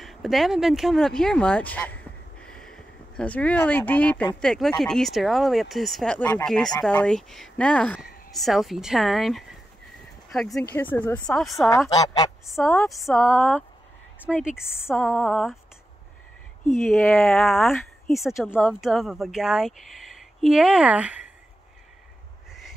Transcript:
But they haven't been coming up here much. So it's really deep and thick. Look at Easter all the way up to his fat little goose belly. Now, selfie time. Hugs and kisses with Soft Soft. Soft Soft. It's my big soft. Yeah. He's such a love dove of a guy. Yeah.